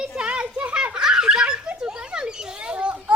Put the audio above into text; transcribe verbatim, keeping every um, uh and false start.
ছাড় ছাড়, গাছটা চুকে ফেলিস।